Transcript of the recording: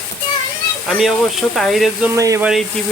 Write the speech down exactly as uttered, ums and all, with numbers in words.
আমি অবশ্য তাহিরের জন্য এবার এই টিভি।